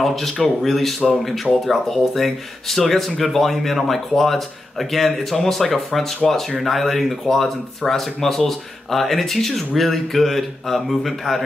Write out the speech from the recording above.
I'll just go really slow and controlled throughout the whole thing. Still get some good volume in on my quads. Again, it's almost like a front squat, so you're annihilating the quads and the thoracic muscles, and it teaches really good movement patterns.